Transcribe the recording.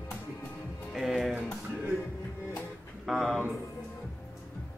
And